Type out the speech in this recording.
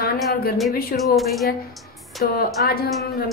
है और गर्मी भी शुरू हो गई है। तो आज हम।